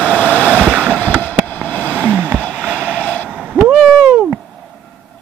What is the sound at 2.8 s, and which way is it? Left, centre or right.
Vehicle, centre.